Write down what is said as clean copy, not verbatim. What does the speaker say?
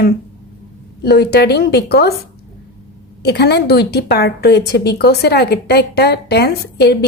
Loitering because, এখানে দুইটি part রয়েছে। বিকজের আগেরটা একটা টেন্স, এর।